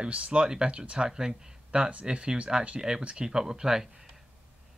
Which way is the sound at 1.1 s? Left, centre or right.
Right.